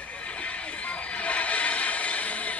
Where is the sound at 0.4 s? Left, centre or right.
Left.